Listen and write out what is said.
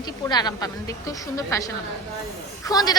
পরে আরাম পাবেন, দেখতেও সুন্দর, ফ্যাশনেবল। এখন যেটা।